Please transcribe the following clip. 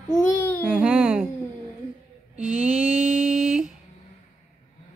Ni. E.